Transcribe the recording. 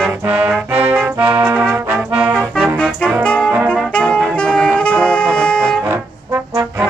(no speech)